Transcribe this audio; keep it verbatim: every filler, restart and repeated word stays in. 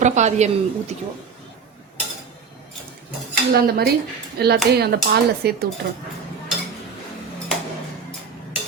அப்புறம் பாதியை ஊற்றிக்குவோம். நல்லா அந்த மாதிரி எல்லாத்தையும் அந்த பாலில் சேர்த்து விட்றோம்.